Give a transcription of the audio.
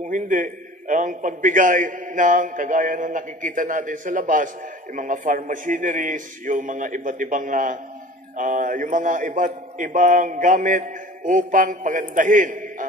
Kung hindi, ang pagbigay ng kagaya ng nakikita natin sa labas, yung mga farm machineries, yung mga iba't ibang gamit upang pagandahin.